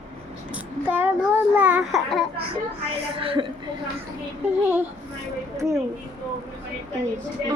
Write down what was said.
পারবো না।